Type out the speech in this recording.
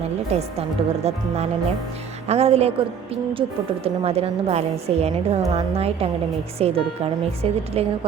നല്ല ടേസ്റ്റാണ് കേട്ടോ വെറുതെ തിന്നാൻ തന്നെ. അങ്ങനെ അതിലേക്കൊരു പിഞ്ച് ഉപ്പിട്ട് കൊടുത്തിട്ടുണ്ട് മധുരം ഒന്ന് ബാലൻസ് ചെയ്യാനായിട്ട്. നന്നായിട്ട് അങ്ങോട്ട് മിക്സ് ചെയ്ത് കൊടുക്കുകയാണ്. മിക്സ് ചെയ്തിട്ടില്ലെങ്കിൽ.